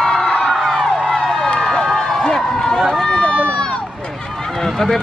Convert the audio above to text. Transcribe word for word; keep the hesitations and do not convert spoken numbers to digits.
K T P.